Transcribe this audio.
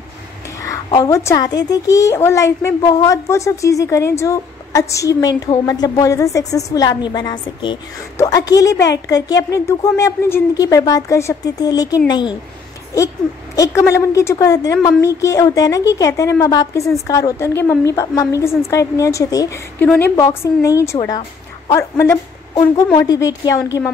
और वो चाहते थे कि वो लाइफ में बहुत वो सब चीज़ें करें जो अचीवमेंट हो, मतलब बहुत ज़्यादा सक्सेसफुल आदमी बना सके। तो अकेले बैठ करके अपने दुखों में अपनी ज़िंदगी बर्बाद कर सकते थे, लेकिन नहीं। एक मतलब उनकी जो कहते हैं ना मम्मी के होता है ना कि कहते हैं ना माँ बाप के संस्कार होते हैं, उनके मम्मी के संस्कार इतने अच्छे थे कि उन्होंने बॉक्सिंग नहीं छोड़ा और मतलब उनको मोटिवेट किया उनकी।